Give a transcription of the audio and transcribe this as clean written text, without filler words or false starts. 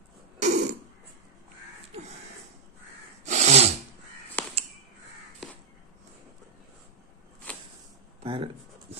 Para.